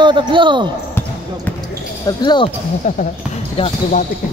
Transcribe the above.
Tatlo. Tatlo. Acrobatic.